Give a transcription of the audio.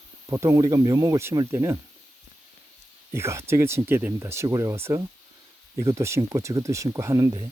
보통 우리가 묘목을 심을 때는 이것저것 심게 됩니다. 시골에 와서 이것도 심고 저것도 심고 하는데.